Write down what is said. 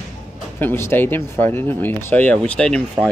I think we stayed in Friday, didn't we? So yeah, we stayed in Friday.